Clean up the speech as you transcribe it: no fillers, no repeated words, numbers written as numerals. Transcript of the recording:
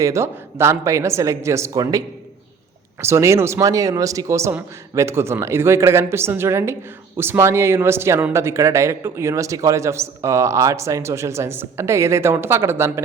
ఏదో దానిపైన సెలెక్ట్ చేసుకోండి. సో నేను ఉస్మానియా యూనివర్సిటీ కోసం వెతుకుతున్నా. ఇదిగో ఇక్కడ కనిపిస్తుంది చూడండి, ఉస్మానియా యూనివర్సిటీ అని ఉండదు ఇక్కడ. Direct university college of arts and social science అంటే ఏదైతే ఉంటుందో అక్కడ దానిపైన.